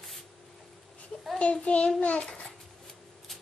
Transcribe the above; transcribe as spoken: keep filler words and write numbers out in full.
Evimek.